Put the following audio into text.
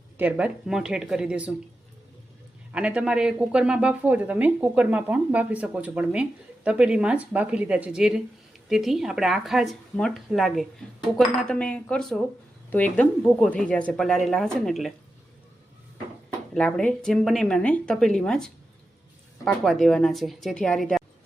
ત્યારબાદ મઠ એડ કરી દઈશું. અને તમારે કુકરમાં બાફવો હોય તો તમે કુકરમાં પણ બાફી શકો છો, પણ મેં તપેલીમાં જ બાફી લીધા છે, તેથી આપણે આખા જ મઠ લાગે. કુકરમાં તમે કરશો તો એકદમ ભૂકો થઈ જશે, પલાળેલા હશે ને એટલે. આપણે જેમ બને એમ એને તપેલીમાં જ પાકવા દેવાના છે, જેથી આ રીતે.